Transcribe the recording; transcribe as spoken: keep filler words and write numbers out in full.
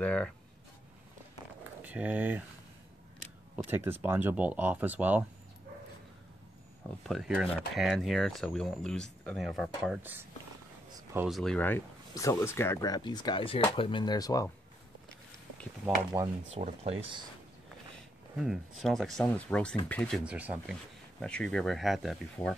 There. Okay. We'll take this banjo bolt off as well. We'll put it here in our pan here so we won't lose any of our parts, supposedly, right? So let's gotta grab these guys here, put them in there as well. Keep them all in one sort of place. Hmm, smells like someone's roasting pigeons or something. Not sure you've ever had that before.